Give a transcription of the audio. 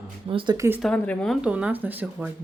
Ось такий стан ремонту у нас на сьогодні.